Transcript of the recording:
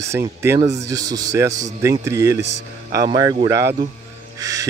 Centenas de sucessos, dentre eles Amargurado,